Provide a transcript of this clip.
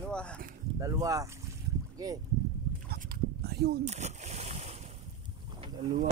Dalawa. Dalawa. Okay. Ayun. Dalawa.